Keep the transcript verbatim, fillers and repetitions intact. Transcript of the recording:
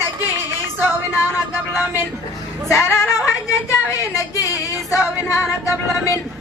Najiisow inaana gablamin. Salalow hajajabin, najiisow inaana gablamin.